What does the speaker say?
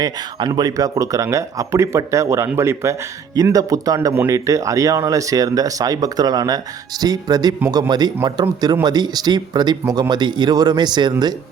அன்பளிப்பாக கொடுக்குறாங்க. அப்படிப்பட்ட ஒரு அன்பளிப்பை இந்த புத்தாண்டை முன்னிட்டு ஹரியானாவில் சேர்ந்த சாய் பக்தர்களான ஸ்ரீ பிரதீப் முகமதி மற்றும் திருமதி ஸ்ரீ பிரதீப் முகமதி இருவருமே சேர்ந்து.